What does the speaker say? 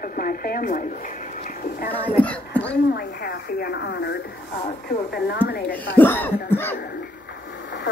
Of my family. And I'm extremely happy and honored to have been nominated by President Reagan.